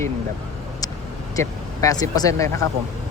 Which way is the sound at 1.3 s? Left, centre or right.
Centre.